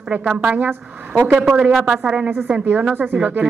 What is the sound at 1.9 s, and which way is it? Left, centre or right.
Speech, centre.